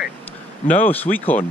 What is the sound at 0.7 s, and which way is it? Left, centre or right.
Speech, centre.